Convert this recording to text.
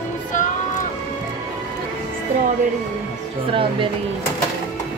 Strawberry. Strawberry.